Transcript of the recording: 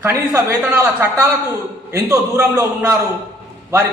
కనీస వేతనాల చట్టాలకు ఎంతో దూరంలో ఉన్నారు. వారి.